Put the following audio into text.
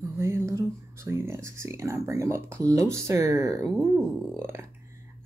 Away a little so you guys can see. And I bring them up closer. Ooh.